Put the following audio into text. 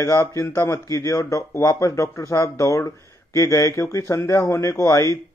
आप चिंता मत कीजिए। और वापस डॉक्टर साहब दौड़ के गए, क्योंकि संध्या होने को आई।